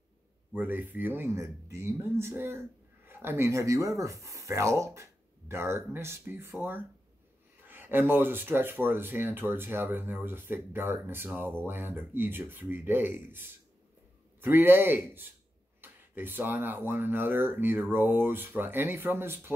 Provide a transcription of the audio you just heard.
Were they feeling the demons there? I mean, have you ever felt darkness before? And Moses stretched forth his hand towards heaven, and there was a thick darkness in all the land of Egypt 3 days. 3 days! They saw not one another, neither rose from any from his place.